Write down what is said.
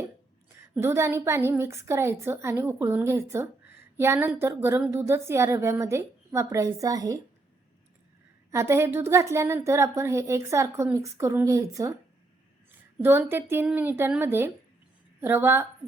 दूध आणि पाणी मिक्स करायचं आणि उकळून घ्यायचं. यानंतर गरम दूधच या रव्यामध्ये वापरायचं आहे. आता हे दूध घातल्यानंतर आपण हे एकसारखं मिक्स करून घ्यायचं. 2 ते 3 मिनिटांमध्ये रवा.